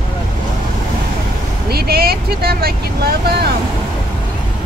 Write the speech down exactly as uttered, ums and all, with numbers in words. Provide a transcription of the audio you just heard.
Lean into them like you love them.